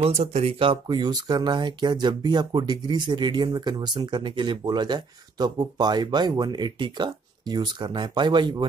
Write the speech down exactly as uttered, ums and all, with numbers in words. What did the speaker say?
सा तरीका आपको यूज करना है क्या, जब भी आपको डिग्री से रेडियन में कन्वर्सन करने के लिए बोला जाए तो आपको pi by one eighty का यूज करना है। Pi by one.